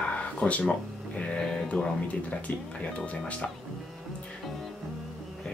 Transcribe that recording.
今週も、動画を見ていただきありがとうございました。